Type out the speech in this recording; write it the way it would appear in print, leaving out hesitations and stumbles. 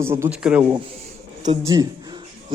Задуть крило. Тоді.